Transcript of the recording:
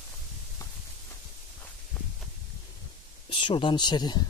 Şuradan içeri.